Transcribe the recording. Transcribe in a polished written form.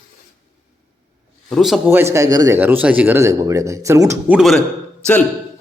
रुसा फुगायची काय गरज आहे का? रुसायची गरज आहे का बाबड्या काय? चल उठ, उठ बरं, चल.